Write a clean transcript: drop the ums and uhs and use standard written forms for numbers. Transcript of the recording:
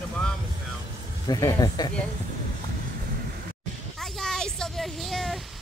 The Bahamas now. Yes. Hi guys, so we're here.